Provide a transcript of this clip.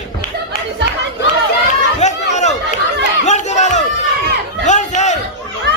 जोर से मारो, जोर से मारो, जोर से।